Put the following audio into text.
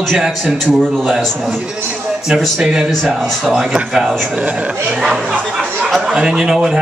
Jackson tour, the last one. Never stayed at his house, so I can vouch for that. And then you know what